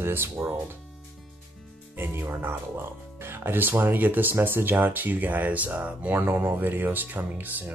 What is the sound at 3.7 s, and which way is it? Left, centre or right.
Speech, right.